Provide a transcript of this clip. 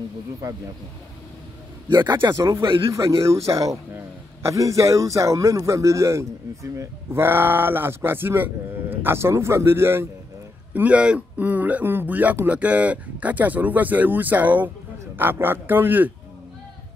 Kusu fa bian kun. Yɛ kati asɔnunfuɛ i lifuɛ yɛ e usa ɔ. Afin sɛ e usa ɔ mɛn nunfuɛ'm be liɛ'n. N simɛn. Voilà, a su kwla simɛn. Asɔnunfuɛ'm be liɛ'n. Niɛn n bu i akunndan kɛ kati asɔnunfuɛ sɛ e usa ɔ, a kwla kan wie.